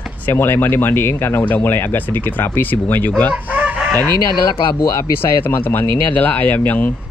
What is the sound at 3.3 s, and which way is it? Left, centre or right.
Chicken, centre.